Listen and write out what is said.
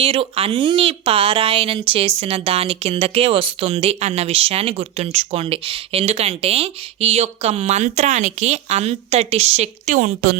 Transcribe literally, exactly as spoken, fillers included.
మీరు అన్ని పారాయణం చేసిన దాని కిందకే వస్తుంది అన్న విషయాన్ని గుర్తుంచుకోండి. ఎందుకంటే ఈ యొక్క మంత్రానికి అంతటి శక్తి ఉంటుంది.